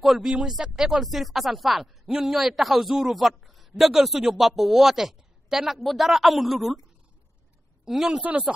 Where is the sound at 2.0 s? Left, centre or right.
Centre.